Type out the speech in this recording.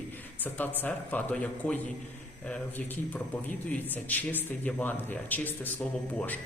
Це та церква, в якій проповідується чисте Євангелія, чисте Слово Боже.